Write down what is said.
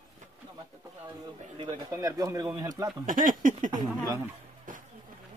No, más que libre que estoy nervioso, mira cómo es el plato.